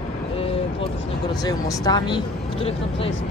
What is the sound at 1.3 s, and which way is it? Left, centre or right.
Speech, centre.